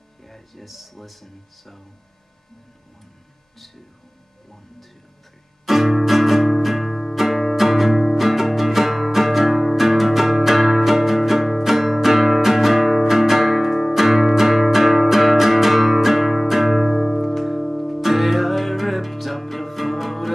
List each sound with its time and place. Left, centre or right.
0.2 s speech: centre
0.7 s speech: centre
5.7 s music: centre
18.0 s music: centre